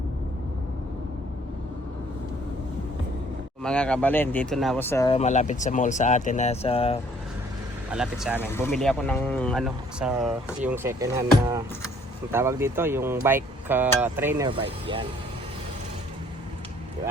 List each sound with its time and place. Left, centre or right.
3.6 s speech: centre
7.9 s speech: centre